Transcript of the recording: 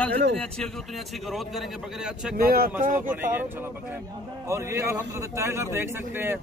जितनी अच्छी होगी उतनी अच्छी ग्रोथ करेंगे बकरे, अच्छे माशाअल्लाह बनेंगे इंशाअल्लाह बकरे। और ये अल्हम्दुलिल्लाह टाइगर देख सकते हैं।